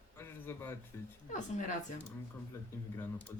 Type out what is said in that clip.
Możesz zobaczyć. No, w sumie racja. Mam kompletnie wygraną pod.